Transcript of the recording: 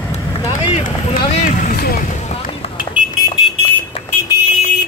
On arrive, on arrive.